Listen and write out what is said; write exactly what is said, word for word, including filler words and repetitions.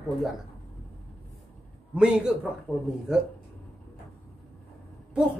Pol Yuan. Mi ke pro pol mi ke. Puh.